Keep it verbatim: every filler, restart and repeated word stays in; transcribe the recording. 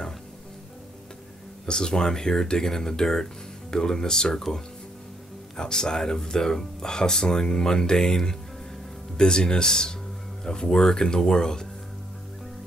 This is why I'm here digging in the dirt, building this circle outside of the hustling, mundane busyness of work in the world.